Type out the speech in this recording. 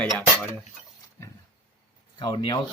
อยากเขาเด้อ ข้าวเหนียว